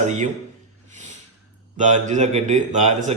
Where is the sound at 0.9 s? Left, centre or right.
Right.